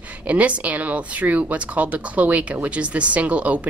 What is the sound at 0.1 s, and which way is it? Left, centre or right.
Speech, right.